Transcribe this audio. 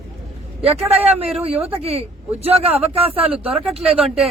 ఎక్కడయ్యా మీరు యువతకి ఉద్యోగ అవకాశాలు దొరకట్లేదు అంటే?